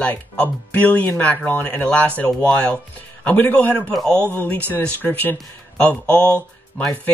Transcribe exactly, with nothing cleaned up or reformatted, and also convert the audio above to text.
Like a billion mackerel on it, and it lasted a while. I'm gonna go ahead and put all the links in the description of all my favorite.